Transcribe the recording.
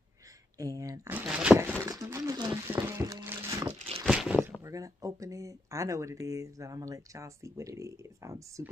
And I got a package from Amazon today. So we're gonna open it. I know what it is, but I'm gonna let y'all see what it is. I'm super